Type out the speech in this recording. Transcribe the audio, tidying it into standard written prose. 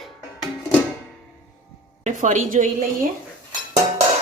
ફરી જોઈ લઈએ.